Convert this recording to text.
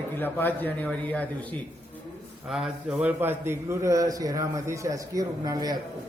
तारखेला 5 जानेवारी या दिवशी आज जवळपास देगलूर शहरामध्ये शासकीय रुग्णालयात.